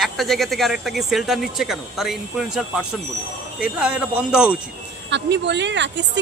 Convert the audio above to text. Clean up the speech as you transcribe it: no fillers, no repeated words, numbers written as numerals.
একটা জায়গা থেকে আরেকটা গিয়ে শেল্টার নিচ্ছে কেন? তারা ইনফ্লুয়েন্সিয়াল পার্সন বলে। এটা এটা বন্ধ হওয়া উচিত। আপনি বললেন রাকেশ।